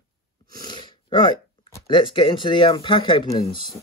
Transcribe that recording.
Right, let's get into the pack openings.